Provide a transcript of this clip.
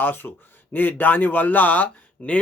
Loss. దానివల్ల.